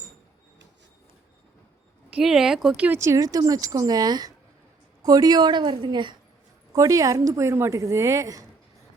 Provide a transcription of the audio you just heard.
கீழே கொக்கி வச்சு இழுத்தோம்னு வச்சுக்கோங்க, கொடியோடு வருதுங்க. கொடி அறுந்து போயிட மாட்டேங்குது.